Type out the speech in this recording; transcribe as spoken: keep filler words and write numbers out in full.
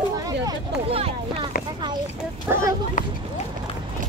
เดี๋ยวจะตกบันได ค่ะไป